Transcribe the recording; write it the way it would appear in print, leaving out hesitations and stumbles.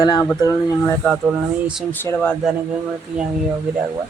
ആപത്തുകളിൽ നിന്ന് ഞങ്ങളെ കാത്തുകൊള്ളണമേ. ഈശോമിശിഹായുടെ വാഗ്ദാനങ്ങൾക്ക് ഞങ്ങൾ യോഗ്യരാകുവാൻ.